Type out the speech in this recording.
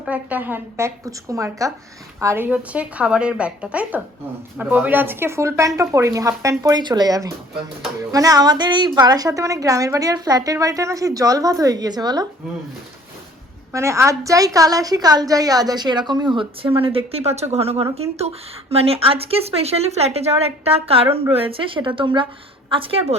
একটা hand bag পুচকু মার্কা, আর এই হচ্ছে খাবারের ব্যাগটা, তাই তো? আর প্রবীর আজকে ফুল প্যান্টও পরিনি, হাফ প্যান্ট পরেই চলে যাবে। মানে আমাদের এই বারাসাতে মানে গ্রামের বাড়ি আর ফ্ল্যাটের বাড়িটা না সেই জল ভাত হয়ে গিয়েছে বলো। মানে আজ যাই কাল আসি, কাল যাই আজ আসি, এরকমই হচ্ছে। মানে দেখতেই পাচ্ছ ঘন ঘন। কিন্তু মানে আজকে স্পেশালি ফ্ল্যাটে যাওয়ার একটা কারণ রয়েছে, সেটা তোমরা আজকে আর